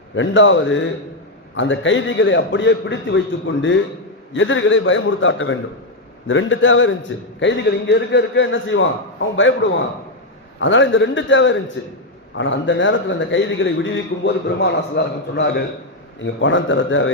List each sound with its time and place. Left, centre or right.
0.1 s a man's voice: left
10.6 s a man's voice: left